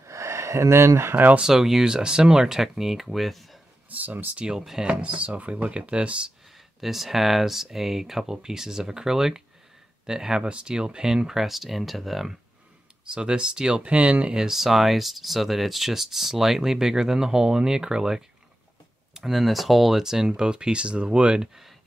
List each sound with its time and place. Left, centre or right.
0.7 s speech: right
1.5 s speech: centre
3.9 s speech: right
4.5 s speech: centre
4.8 s speech: right
6.8 s speech: centre
13.1 s speech: right
13.9 s speech: right
14.3 s speech: centre
20.2 s speech: right
21.4 s speech: centre